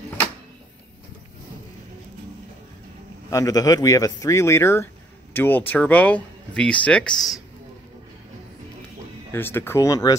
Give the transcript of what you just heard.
Under the hood, we have a 3-liter dual turbo V6. Here's the coolant